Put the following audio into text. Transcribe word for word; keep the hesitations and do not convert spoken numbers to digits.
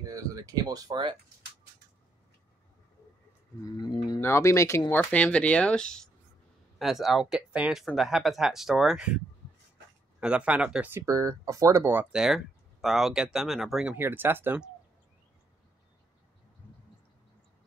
Those are the cables for it. Mm, I'll be making more fan videos as I'll get fans from the Habitat store. As I find out they're super affordable up there. So I'll get them and I'll bring them here to test them.